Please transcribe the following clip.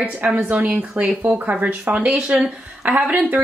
Amazonian Clay Full Coverage Foundation. I have it in 3